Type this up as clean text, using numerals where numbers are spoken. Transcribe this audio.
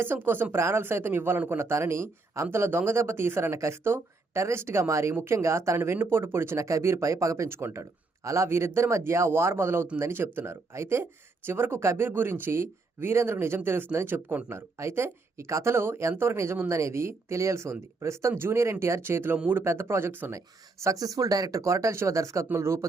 దేశం కోసం ప్రాణాలు సైతం ఇవ్వాలనుకున్న తనని అంతలో దొంగదెబ్బ తీశారన్న కసితో టెర్రరిస్ట్గా మారి ముఖ్యంగా తనని వెన్నుపోటు పొడిచిన కబీర్పై పగ పెంచుకుంటాడు. అలా వీరిద్దరి మధ్య వార్ మొదలవుతుందని చెప్తున్నారు. అయితే చివరకు కబీర్ గురించి వీరేంద్రకు నిజం తెలుస్తుందని చెప్పుకుంటున్నారు. అయితే ఈ కథలో ఎంతవరకు నిజం ఉందనేది తెలియాల్సి ఉంది. ప్రస్తుతం జూనియర్ ఎన్టీఆర్ చేతిలో 3 పెద్ద ప్రాజెక్ట్స్ ఉన్నాయి. సక్సెస్ఫుల్ డైరెక్టర్ కొరటాల శివ దర్శకత్వంలో.